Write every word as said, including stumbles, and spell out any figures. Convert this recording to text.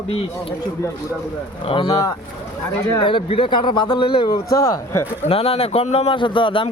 না, এটা ভিডিও কাটার বাদল লইলে বুঝছো। না না না, কম দাম আছে তো দাম।